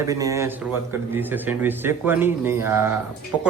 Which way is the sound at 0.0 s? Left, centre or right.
Centre.